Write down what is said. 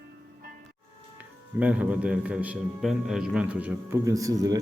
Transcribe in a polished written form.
Merhaba değerli kardeşlerim, ben Ercüment Hoca. Bugün sizlere